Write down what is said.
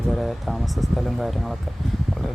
ഇവരെ താമസ സ്ഥലവും കാര്യങ്ങളൊക്കെ. വളരെ.